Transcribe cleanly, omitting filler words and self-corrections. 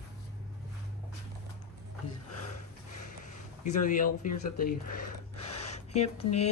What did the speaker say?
These are the elf ears at the Hampton Inn.